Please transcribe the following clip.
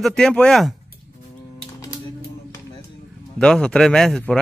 ¿Cuánto tiempo ya? 2 o 3 meses por ahí.